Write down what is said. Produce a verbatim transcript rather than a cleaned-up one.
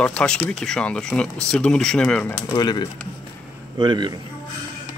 Taş gibi ki şu anda. Şunu ısırdığımı düşünemiyorum yani. Öyle bir öyle bir ürün.